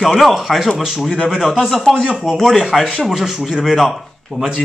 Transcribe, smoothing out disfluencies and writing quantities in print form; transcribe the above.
调料还是我们熟悉的味道，但是放进火锅里还是不是熟悉的味道？我们今。